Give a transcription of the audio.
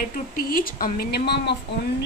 To teach a minimum of only